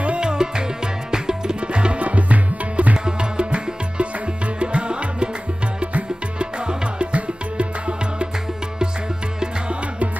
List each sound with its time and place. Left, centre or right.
0.2 s music: right
1.7 s music: right
3.1 s music: right